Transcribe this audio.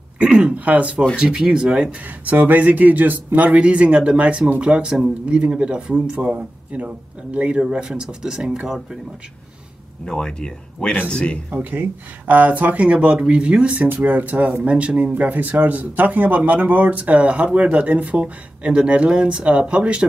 has for GPUs, right? So basically just not releasing at the maximum clocks and leaving a bit of room for, you know, a later reference of the same card, pretty much. No idea. Wait and see. Okay. Talking about reviews, since we are mentioning graphics cards, talking about motherboards, hardware.info in the Netherlands published a